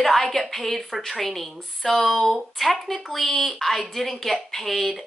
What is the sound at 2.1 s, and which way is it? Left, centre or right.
Speech, centre.